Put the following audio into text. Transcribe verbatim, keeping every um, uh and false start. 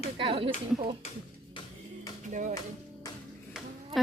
คือเก่าอยู่สิงคโปร์ โดย